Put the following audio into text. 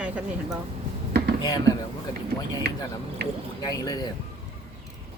ญ่ซำนี่เห็นบ่ แม่นน่ะมันก็สิหัวใหญ่จังซั่นน่ะมันโคกใหญ่เลยเด้